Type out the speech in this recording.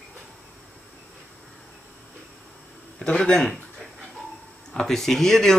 එතකොට දැන් අපි සිහිය.